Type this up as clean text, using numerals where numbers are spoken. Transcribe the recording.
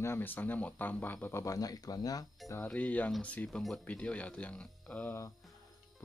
Misalnya mau tambah berapa banyak iklannya dari yang si pembuat video ya, atau yang